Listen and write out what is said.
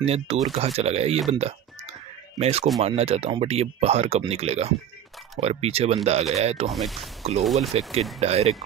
इतने दूर कहाँ चला गया ये बंदा? मैं इसको मारना चाहता हूँ बट ये बाहर कब निकलेगा। और पीछे बंदा आ गया है तो हमें ग्लोबल फेंक के डायरेक्ट।